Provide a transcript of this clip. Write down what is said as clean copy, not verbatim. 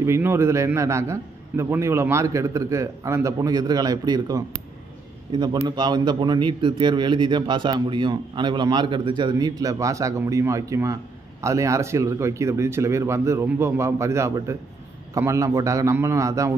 இப்போ இன்னொரு இதில் என்னன்னாக்கா, இந்த பொண்ணு இவ்வளோ மார்க் எடுத்திருக்கு, ஆனால் இந்த பொண்ணுக்கு எதிர்காலம் எப்படி இருக்கும், இந்த பொண்ணு பாவம், இந்த பொண்ணு நீட்டு தேர்வு எழுதி தான் பாஸ் ஆக முடியும், ஆனால் இவ்வளோ மார்க் எடுத்துச்சு, அது நீட்டில் பாஸ் ஆக முடியுமா வைக்குமா, அதுலேயும் அரசியல் இருக்க வைக்கிது அப்படின்னு சில பேர் வந்து ரொம்ப பாவம் பரிதாபப்பட்டு கமெண்ட்லாம் போட்டாங்க. நம்மளும் அதான்.